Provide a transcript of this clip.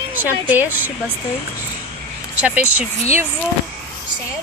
Tinha peixe bastante. Tinha peixe vivo. Sério?